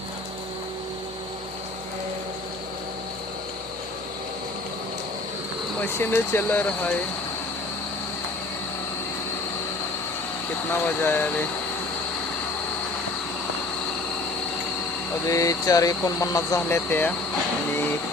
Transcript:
Machine चल रहा है. कितना बजा है अभी? अभी 4:49 झाल्या त्या आणि.